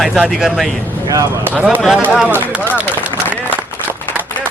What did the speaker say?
व्हायचा अधिकार नाहीये. असं म्हणजे आपल्या.